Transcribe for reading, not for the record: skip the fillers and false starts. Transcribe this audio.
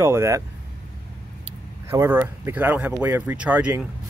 All of that. However, because I don't have a way of recharging